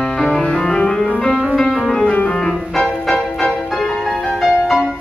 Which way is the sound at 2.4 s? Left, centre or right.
Centre.